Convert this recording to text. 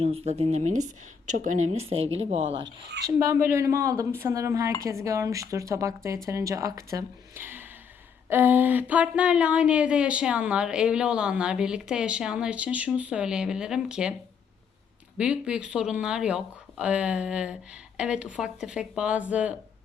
Da dinlemeniz çok önemli sevgili boğalar. Şimdi ben böyle önüme aldım. Sanırım herkes görmüştür. Tabakta yeterince aktı. Partnerle aynı evde yaşayanlar, evli olanlar, birlikte yaşayanlar için şunu söyleyebilirim ki büyük büyük sorunlar yok. Evet, ufak tefek bazı